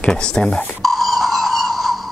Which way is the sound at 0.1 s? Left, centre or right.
Centre.